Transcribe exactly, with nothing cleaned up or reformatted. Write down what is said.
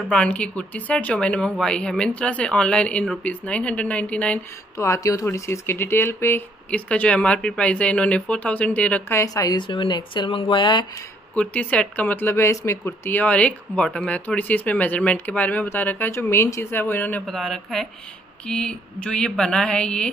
Brand की kurti set जो मैंने मंगवाई है मिंत्रा से online in rupees nine hundred ninety nine. तो आती हूँ थोड़ी सी इसके डिटेल पे। इसका जो M R P price है इन्होंने फोर थाउजेंड दे रखा है। साइज़ में मैंने एक्सेल मंगवाया है। कुर्ती सेट का मतलब है इसमें कुर्ती है और एक बॉटम है। थोड़ी सी इसमें मेजरमेंट के बारे में बता रखा है। जो मेन चीज़ है वो इन्होंने बता रखा है कि जो ये बना है ये।